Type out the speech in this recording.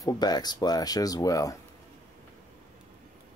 Backsplash as well.